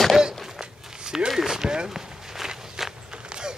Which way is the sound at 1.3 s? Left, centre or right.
Centre.